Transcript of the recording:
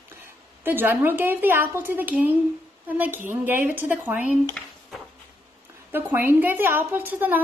The general gave the apple to the king, and the king gave it to the queen. The queen gave the apple to the